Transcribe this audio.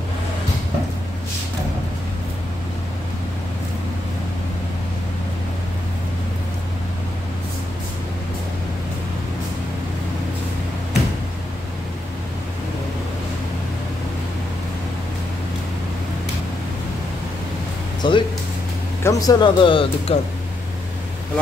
صديق، كم سنة هذا دكان؟